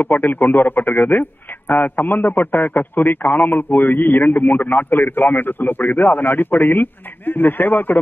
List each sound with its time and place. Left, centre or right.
0.0 s a man's voice: left